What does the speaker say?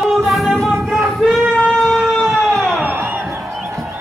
Da democracia!